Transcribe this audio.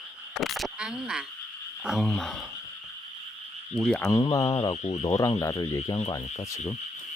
악마. 악마. 우리 악마라고 너랑 나를 얘기한 거 아닐까 지금?